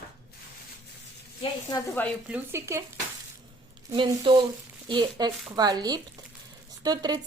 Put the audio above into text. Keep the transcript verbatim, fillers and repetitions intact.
Я їх називаю плюсики. Ментол і екваліпт. сто тридцять.